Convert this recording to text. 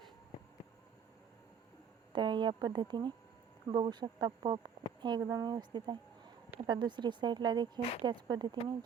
तर या पद्धतीने बघू शकता, पफ एकदम व्यवस्थित आहे. आता दुसरी साईडला देखील त्याच पद्धतीने.